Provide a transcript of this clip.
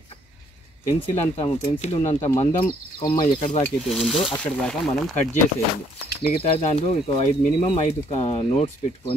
Pencil ఉన్నంత మందం కొమ్మ ఎక్కడ దాకా అయితే ఉందో అక్కడ దాకా మనం కట్ చేసేయాలి. మిగతా దాంట్లో ఒక మినిమం 5 నోట్స్ పెట్టుకొని.